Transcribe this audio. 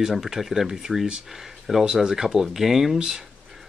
Unprotected MP3s. It also has a couple of games.